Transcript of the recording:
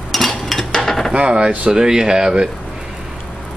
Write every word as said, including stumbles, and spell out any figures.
All right, so there you have it.